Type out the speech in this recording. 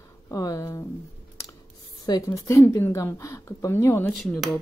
С этим стемпингом, как по мне, он очень удобный.